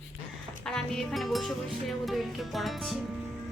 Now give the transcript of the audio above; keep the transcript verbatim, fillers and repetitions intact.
আর আমি এখানে বসে বসে ও দোয়েলকে পড়াচ্ছি।